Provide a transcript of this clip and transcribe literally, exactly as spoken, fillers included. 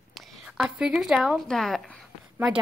I figured out that my dad.